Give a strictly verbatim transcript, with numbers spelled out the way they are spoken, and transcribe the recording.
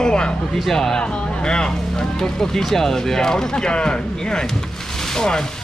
阁起笑啊！哎呀，阁阁起笑了对啊。好食啊，你看，过来。